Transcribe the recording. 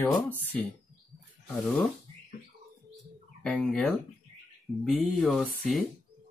BOC আৰু angle BOC।